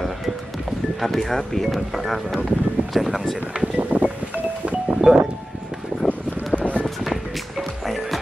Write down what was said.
Happy-happy at magpa-araw, dyan lang sila. Ayan.